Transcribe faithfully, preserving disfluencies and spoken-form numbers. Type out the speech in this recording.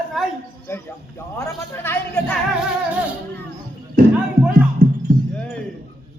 நாய். யார பார்த்து நாயின்னு கேட்டேன்? யாரும் கொய்யா. ஏய்.